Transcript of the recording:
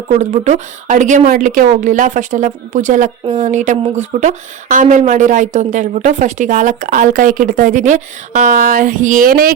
ಕುಡಿದ್ಬಿಟ್ಟು ಅಡುಗೆ ಮಾಡಲಿಕ್ಕೆ ಹೋಗಲಿಲ್ಲ. ಫಸ್ಟೆಲ್ಲ ಪೂಜೆ ಎಲ್ಲ ನೀಟಾಗಿ ಮುಗಿಸ್ಬಿಟ್ಟು ಆಮೇಲೆ ಮಾಡಿರಾಯ್ತು ಅಂತ ಹೇಳ್ಬಿಟ್ಟು ಫಸ್ಟಿಗೆ ಹಾಲು ಕಾಯಕ್ಕೆ ಇಡ್ತಾ ಇದ್ದೀನಿ. ಏನೇ.